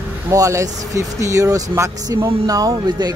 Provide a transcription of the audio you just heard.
More or less 50 euros maximum now with the